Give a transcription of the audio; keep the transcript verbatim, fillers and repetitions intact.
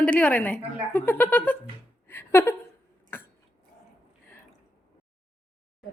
ഉണ്ടല്ലേ പറയുന്നേ? നല്ല.